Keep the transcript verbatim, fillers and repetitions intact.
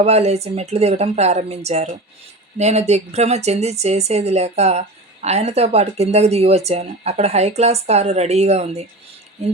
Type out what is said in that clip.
లేచి మెట్లు దిగటం ప్రారంభించారు. నేను దిగ్భ్రమ చెంది చేసేది లేక ఆయనతో పాటు కిందకు దిగివచ్చాను. అక్కడ high class car రెడీగా ఉంది.